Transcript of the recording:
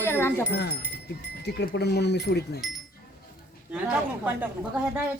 तिकडे पडून म्हणून मी सोडित नाही. बघा ह्या.